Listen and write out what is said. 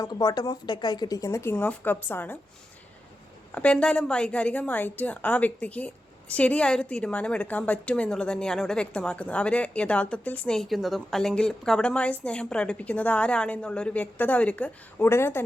നമുക്ക് bottom of ഡെക്കായി കിട്ടിയിരിക്കുന്നത് king of cups ആണ്. അപ്പോൾ എന്തായാലും വൈകാരികമായിട്ട് ആ വ്യക്തിക്ക് ശരിയായൊരു തീരുമാനം എടുക്കാൻ പറ്റുമെന്നുള്ളത് തന്നെയാണ് ഇവിടെ വ്യക്തമാക്കുന്നത്. അവരെ യഥാർത്ഥത്തിൽ സ്നേഹിക്കുന്നതും അല്ലെങ്കിൽ കപടമായ സ്നേഹം പ്രകടിപ്പിക്കുന്നത് ആരാണെന്നുള്ളൊരു വ്യക്തത അവർക്ക് ഉടനെ തന്നെ.